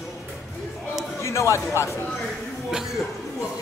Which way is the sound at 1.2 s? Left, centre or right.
Left.